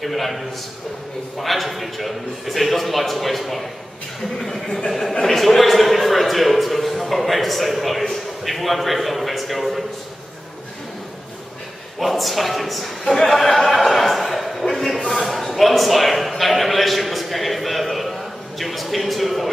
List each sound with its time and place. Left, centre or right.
0.0 s a man's voice: centre
4.7 s a man's voice: centre
12.0 s a man's voice: centre
13.3 s a sound: centre
14.6 s a man's voice: centre